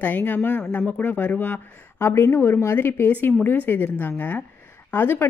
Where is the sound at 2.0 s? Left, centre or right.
Left.